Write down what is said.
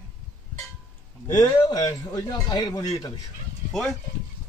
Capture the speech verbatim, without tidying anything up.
Eu, é, hoje é uma carreira bonita, bicho. Foi?